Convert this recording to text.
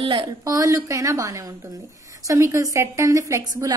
Pearl look అయినా బాగానే ఉంటుంది. సో మీకు సెట్ అనేది ఫ్లెక్సిబుల్.